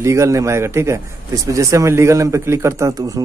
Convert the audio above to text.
Legal name आएगा, ठीक है। तो इसमें जैसे मैं लीगल नेम पे क्लिक करता हूँ तो